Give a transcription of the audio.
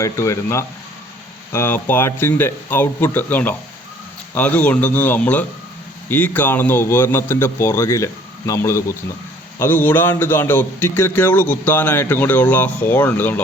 ആയിട്ട് വരുന്ന പാട്ടിന്റെ ഔട്ട്പുട്ട് ഇതുണ്ടോ, അത് കൊണ്ടുവന്ന് നമ്മൾ ഈ കാണുന്ന ഉപകരണത്തിന്റെ പുറകിൽ നമ്മളിത് കുത്തുന്നു. അതുകൂടാണ്ട് ഇതാണ്ട് ഒപ്റ്റിക്കൽ കേബിൾ കുത്താനായിട്ടും കൂടെയുള്ള ഹോളുണ്ട്. ഇതുണ്ടോ.